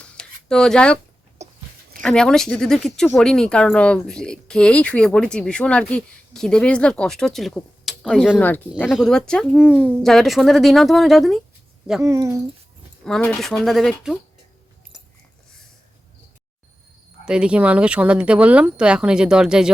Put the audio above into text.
তো যাই হোক, আমি এখনো সিঁদুর টিঁদুর কিচ্ছু পড়িনি, কারণ খেয়েই শুয়ে পড়েছি, ভীষণ আর কি খিদে পেয়েছিল আর কষ্ট হচ্ছিলো খুব, ওই জন্য আর কি, তাই না খুদু বাচ্চা? যাও একটু সন্ধ্যাটা দিই নাও তোমার, যাও তুমি যাও, মানুষ একটু সন্ধ্যা দেবে একটু। তো এদিকে মানুষকে সন্ধ্যা দিতে বললাম, তো এখন এই যে দরজায়।